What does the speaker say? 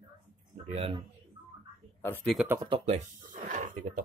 Kemudian harus diketok-ketok guys, harus diketok.